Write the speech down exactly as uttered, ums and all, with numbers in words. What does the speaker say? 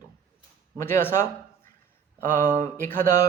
म्हणजे असा एखादा.